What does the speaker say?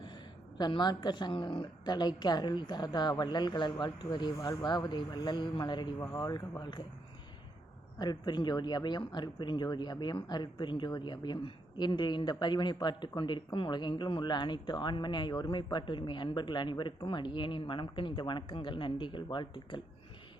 சன்மார்க்க சங்கத்தலைக்கு அருள் தாதா வள்ளல்களால் வாழ்த்துவதே வாழ்வாவதே வள்ளல் மலரடி வாழ்க வாழ்க. அருட்பெருஞ்சோதி அபயம், அருட்பெருஞ்சோதி அபயம், அருட்பெருஞ்சோதி அபயம். இன்று இந்த பதிவினை பார்த்து கொண்டிருக்கும் உலகெங்கிலும் உள்ள அனைத்து ஆண்மனாய் ஒருமைப்பாட்டுரிமை அன்பர்கள் அனைவருக்கும் அடியேனின் மனம் கனிந்த வணக்கங்கள், நன்றிகள், வாழ்த்துக்கள்.